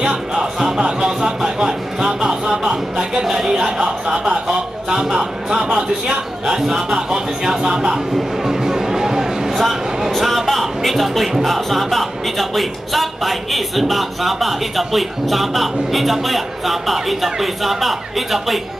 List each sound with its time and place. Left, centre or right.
0.1 s music: centre
1.6 s a sound: centre
3.5 s a man's voice: centre
7.4 s music: centre
9.6 s speech: centre